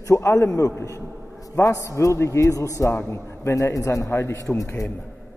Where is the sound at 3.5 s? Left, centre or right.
Left.